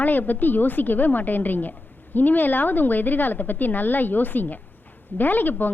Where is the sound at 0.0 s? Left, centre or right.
Left.